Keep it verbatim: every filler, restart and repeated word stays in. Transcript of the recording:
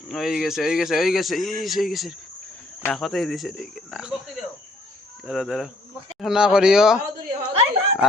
হয়ে গেছে, হয়ে গেছে, হয়ে গেছে, ইস, হয়ে গেছে। না, কথাই দিছে না। দাঁড়া দাঁড়া, শোনা করিও।